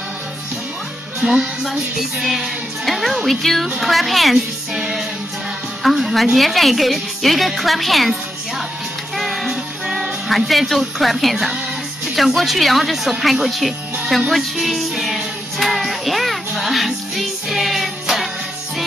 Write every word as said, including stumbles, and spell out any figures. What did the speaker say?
More. Must be Santa. I know we do clap hands. 哦，马吉这样也可以，有一个 clap hands。好，你再做 clap hands 啊，就转过去，然后就手拍过去，转过去。Yeah。 Must be Santa.